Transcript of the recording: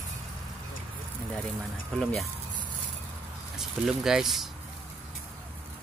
Ini dari mana? Belum ya? Masih belum guys.